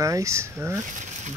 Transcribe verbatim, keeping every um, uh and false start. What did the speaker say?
Nice, huh?